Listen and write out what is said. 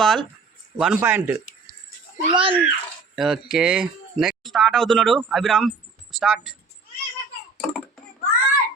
Ball, 1 point. 1. Okay, next start అవుతున్నాడు Abhiram. Start.